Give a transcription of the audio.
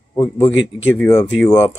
We'll give you a view up